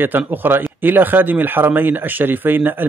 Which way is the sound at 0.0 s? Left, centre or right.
Right.